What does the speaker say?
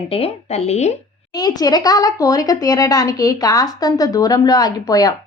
అంటే, తల్లి, నీ చిరకాల కోరిక తీరడానికి కాస్తంత దూరంలో ఆగిపోయావు.